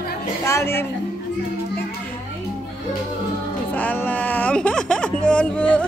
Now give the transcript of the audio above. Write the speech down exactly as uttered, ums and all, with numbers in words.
Salim. Salam. Nuwun, Bu.